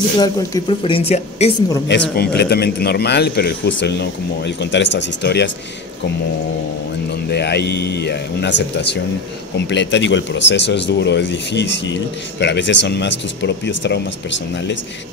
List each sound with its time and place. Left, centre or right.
0.2 s a woman's voice: centre
1.9 s speech: left
7.2 s speech: left